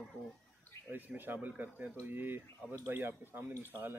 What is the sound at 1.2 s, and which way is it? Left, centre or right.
Speech, right.